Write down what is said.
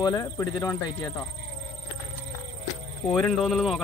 പോലെ പിടിച്ചിട്ട് വേണം ടൈറ്റ് ചെയ്യാം കേട്ടോ. പോരുണ്ടോ എന്നുള്ളത് നോക്കണം.